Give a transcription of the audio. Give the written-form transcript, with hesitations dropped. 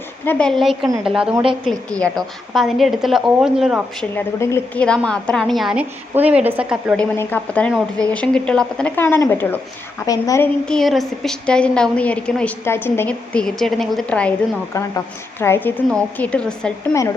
പിന്നെ ബെല്ലൈക്കൺ ഉണ്ടല്ലോ, അതും കൂടെ ക്ലിക്ക് ചെയ്യുക കേട്ടോ. അപ്പോൾ അതിന്റെ അടുത്തുള്ള ഓൾ എന്നുള്ളൊരു ഓപ്ഷനിൽ അതുകൂടെ ക്ലിക്ക് ചെയ്താൽ മാത്രമാണ് ഞാൻ പുതിയ വീഡിയോസൊക്കെ അപ്ലോഡ് ചെയ്യുമ്പോൾ നിങ്ങൾക്ക് അപ്പോൾ തന്നെ നോട്ടിഫിക്കേഷൻ കിട്ടുള്ളൂ, അപ്പോൾ തന്നെ കാണാനും പറ്റുള്ളൂ. അപ്പോൾ എന്തായാലും എനിക്ക് ഈ റെസിപ്പി ഇഷ്ടമായിട്ടുണ്ടാവും എന്ന് വിചാരിക്കുന്നു. ഇഷ്ടമായിട്ടുണ്ടെങ്കിൽ തീർച്ചയായിട്ടും നിങ്ങളിത് ട്രൈ ചെയ്ത് നോക്കണം കേട്ടോ. ട്രൈ ചെയ്ത് നോക്കിയിട്ട് റിസൾട്ടും എന്നോട്.